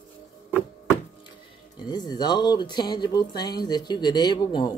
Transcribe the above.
And this is all the tangible things that you could ever want.